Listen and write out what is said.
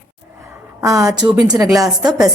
చూపించిన గ్లాస్తో.